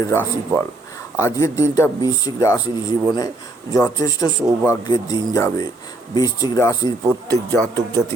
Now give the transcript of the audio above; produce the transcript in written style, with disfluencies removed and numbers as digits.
রাশিফল। আজকের দিনটা বৃশ্চিক রাশির জীবনে যথেষ্ট সৌভাগ্যের দিন যাবে। বৃশ্চিক রাশির প্রত্যেক জাতক।